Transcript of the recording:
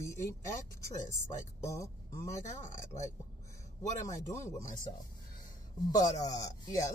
Be an actress. Like, oh my God. Like, what am I doing with myself? But yeah.